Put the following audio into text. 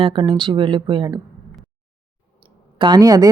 అక్కడి నుంచి వెళ్ళిపోయాడు. కానీ అదే.